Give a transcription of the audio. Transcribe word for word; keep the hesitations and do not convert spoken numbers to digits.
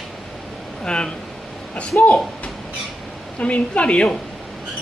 Um, are small. I mean, bloody hell.